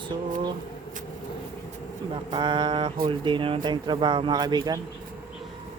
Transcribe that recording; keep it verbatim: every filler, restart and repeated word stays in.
So baka whole day na naman tayong trabaho, mga kaibigan.